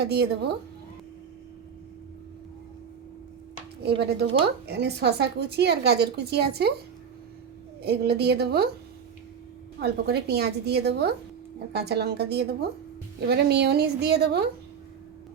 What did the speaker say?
দিয়ে দেবো। এবারে দেবো এখানে শসা কুচি আর গাজর কুচি আছে, এগুলো দিয়ে দেবো। অল্প করে পেঁয়াজ দিয়ে দেবো আর কাঁচা লঙ্কা দিয়ে দেবো। এবারে মেয়োনিজ দিয়ে দেবো।